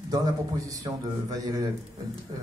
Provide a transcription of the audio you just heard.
Dans la proposition de Valérie